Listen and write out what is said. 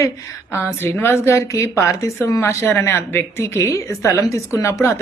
శ్రీనివాస్ గారికి పార్థిసం మాషార్ అనే వ్యక్తికి స్థలం తీసుకున్నప్పుడు.